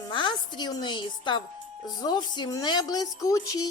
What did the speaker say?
Настрій у неї став зовсім не блискучий.